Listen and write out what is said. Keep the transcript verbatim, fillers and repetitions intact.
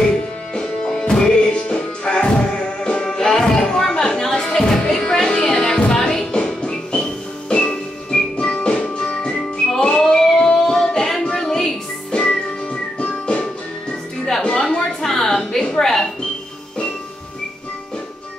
I'm wasting time. Easy warm up. Now let's take a big breath in, everybody. Hold and release. Let's do that one more time. Big breath.